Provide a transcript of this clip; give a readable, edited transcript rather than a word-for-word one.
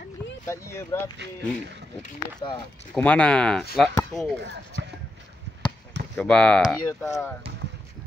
Tah iya berarti. Iya tah. Kumana? Lah, Tuh. Coba. Iya tah.